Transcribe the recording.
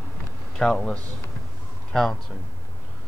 Countless counts and.